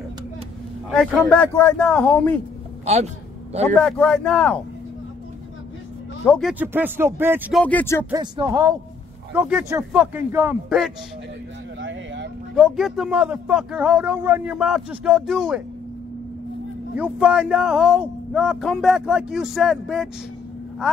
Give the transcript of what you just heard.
Hey, come back right now, homie. Come back right now. Go get your pistol, bitch. Go get your pistol, ho. Go get your fucking gun, bitch. Go get the motherfucker, ho. Don't run your mouth. Just go do it. You find out, ho. No, come back like you said, bitch.